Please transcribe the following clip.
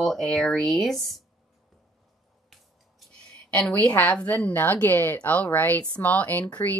Aries. And we have the Nugget. All right, small increase.